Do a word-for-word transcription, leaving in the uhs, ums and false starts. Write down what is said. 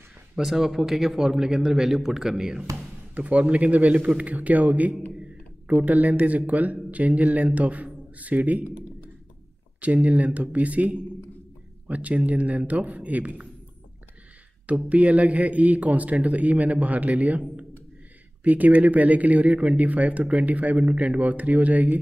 बस अब आपको क्या क्या फॉर्मूले के अंदर वैल्यू पुट करनी है। तो फॉर्मूले के अंदर वैल्यू पुट क्या होगी, total length is equal change in length of C D, change in length of B C और change in length of A B. तो P अलग है, E constant है, तो E मैंने बाहर ले लिया। P की वैल्यू पहले के लिए हो रही है ट्वेंटी फाइव, तो twenty five into ten power three हो जाएगी।